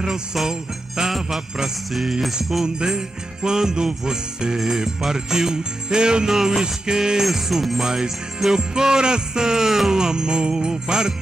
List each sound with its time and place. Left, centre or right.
0.0 s jingle bell: centre
2.6 s music: centre
7.2 s jingle bell: centre
7.8 s music: centre